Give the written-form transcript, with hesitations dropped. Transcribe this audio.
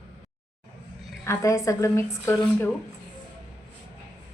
आता हे सगळं मिक्स करून घेऊ.